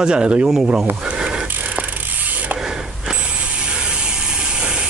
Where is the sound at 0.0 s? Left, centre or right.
Centre.